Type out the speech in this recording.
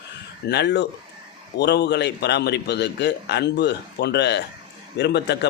நல்ல உறவுகளை பராமரிப்பதற்கு அன்பு போன்ற விரும்பத்தக்க.